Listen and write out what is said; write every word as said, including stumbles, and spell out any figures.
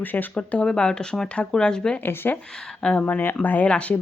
শেষ করতে হবে। বারোটার সময় ঠাকুর আসবে, এসে মানে ভাইয়ের আশীর্বাদ।